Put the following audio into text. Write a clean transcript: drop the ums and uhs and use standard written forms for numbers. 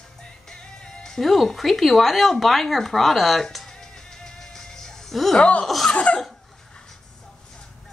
Ew, creepy. Why are they all buying her product? Ooh. Oh.